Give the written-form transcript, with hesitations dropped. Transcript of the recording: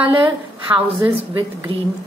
Color houses with green.